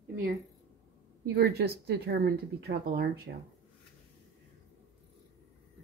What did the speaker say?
Come here. You are just determined to be trouble, aren't you?